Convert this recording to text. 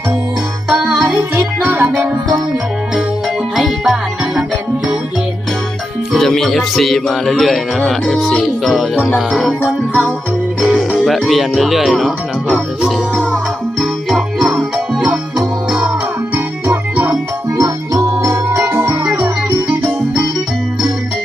ปาริจิตเนาะละแม่นทรงอยู่ ให้บ้านนั่นละแม่นอยู่เย็น ก็จะมี FC มาเรื่อยๆนะฮะ FC ก็จะมา คนเฮาเอ่ย แวะเวียนเรื่อยๆเนาะนะครับ FC ยกยกยกยกยกยก